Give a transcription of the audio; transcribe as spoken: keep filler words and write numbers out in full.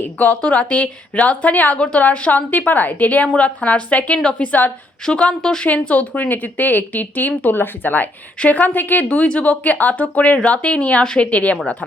গত রাতে রাজধানী আগরতলার শান্তিপাড়ায় তেলিয়ামুড়া থানার সেকেন্ড অফিসার সুকান্ত সেন চৌধুরীর নেতৃত্বে একটি টিম তল্লাশি চালায়। সেখান থেকে দুই যুবককে আটক করে রাতেই নিয়ে আসে তেলিয়ামুড়া থানা।